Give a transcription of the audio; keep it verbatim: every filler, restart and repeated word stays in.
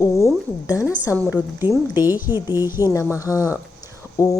ಓಂ ಧನ ಸಮೃದ್ಧಿಂ ದೇಹಿ ದೇಹಿ ನಮಃ. ಓಂ.